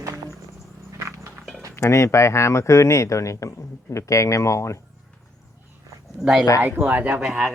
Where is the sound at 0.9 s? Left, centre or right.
Right.